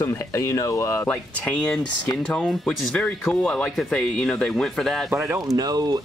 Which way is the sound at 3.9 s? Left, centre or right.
Centre.